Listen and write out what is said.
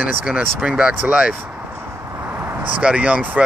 it's gonna spring back to life. It's got a young, fresh.